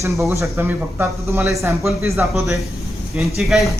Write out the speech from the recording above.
बघू शकता. मी फक्त आता तुम्हाला सॅम्पल पीस दाखवतोय. यांची काय.